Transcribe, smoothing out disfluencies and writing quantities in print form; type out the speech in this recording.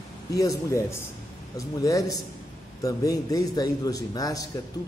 E as mulheres? As mulheres também, desde a hidroginástica, tudo.